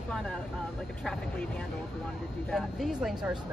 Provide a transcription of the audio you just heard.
On a like a traffic lead handle if we wanted to do that. And these links are